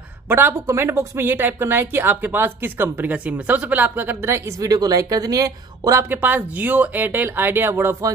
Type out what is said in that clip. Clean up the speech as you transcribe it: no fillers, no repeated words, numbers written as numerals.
But आपको comment box में ये टाइप करना है कि आपके पास किस कंपनी का सिम है। सबसे पहले आपको क्या कर देना है, इस वीडियो को लाइक कर देनी है और आपके पास जियो, एयरटेल, आइडिया, वोडाफोन,